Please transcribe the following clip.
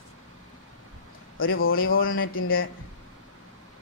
ഒരു വോളിബോൾ നെറ്റിന്റെ.